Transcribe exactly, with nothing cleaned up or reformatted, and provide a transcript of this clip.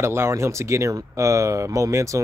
Allowing him to get in uh, momentum.